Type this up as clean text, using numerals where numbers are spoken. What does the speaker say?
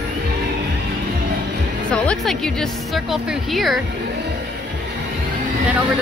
So it looks like you just circle through here and over to